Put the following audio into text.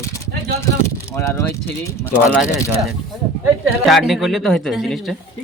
ওরা রোহিত ছেলে ভালো আছে না জল চাটনি করলে তো হয়তো জিনিসটা।